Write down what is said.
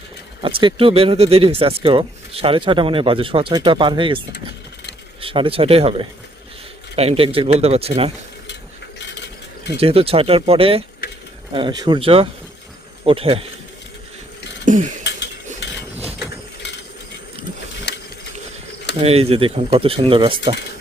আজকে একটু বের হতে দেরি হয়েছে, আজকেও 6:30 মনে বাজে, 6:15 পার হয়ে গেছে, 6:30টাই হবে, টাইমটা এক্সাক্ট বলতে পারছি না। যেহেতু 6টার পরে সূর্য ওঠে। এই যে দেখুন কত সুন্দর রাস্তা।